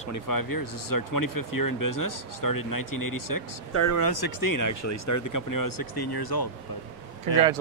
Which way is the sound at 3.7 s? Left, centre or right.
Left.